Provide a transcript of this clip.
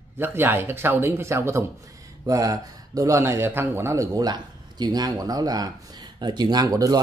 Rất dài, rất sâu đến phía sau của thùng. Và đôi loa này là thân của nó là gỗ lạng, chiều ngang của nó là chiều ngang của đôi loa.